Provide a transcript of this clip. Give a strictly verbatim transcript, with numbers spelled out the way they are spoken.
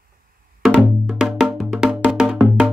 (no speech)